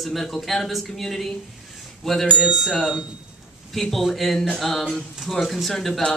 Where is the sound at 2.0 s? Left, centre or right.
Centre.